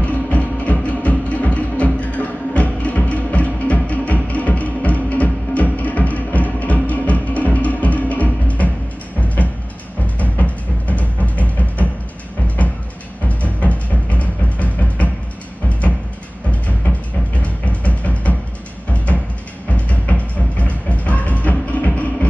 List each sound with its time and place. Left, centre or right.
0.0 s music: left
13.3 s music: left
17.4 s music: left
19.7 s music: left